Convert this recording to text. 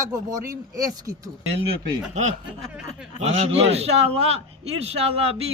Govorim eski Türk. Elini öpeyim. Bana dua et. İnşallah, inşallah bir.